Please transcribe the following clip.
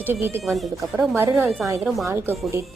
வீட்டுக்கு வந்ததுக்கப்புறம் மறுநாள் சாயந்தரம் மாலுக்கு கூட்டிகிட்டு.